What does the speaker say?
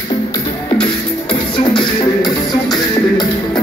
Whistle, baby, whistle, baby.